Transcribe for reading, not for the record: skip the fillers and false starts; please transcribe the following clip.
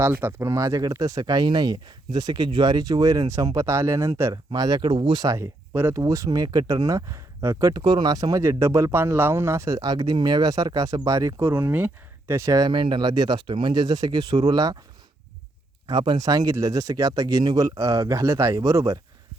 चालतात, पण माझ्याकडे तसं काही नाही आहे. जसं की ज्वारीची वैरण संपत आल्यानंतर माझ्याकडं ऊस आहे. परत ऊस मी कटरनं कट करून असं म्हणजे डबल पान लावून असं अगदी मेव्यासारखं असं बारीक करून मी त्या शेळ्या मेंढ्यांना देत असतो. म्हणजे जसं की सुरूला आपण सांगितलं, जसं की आता गिनीगोल घालत आहे, बरोबर.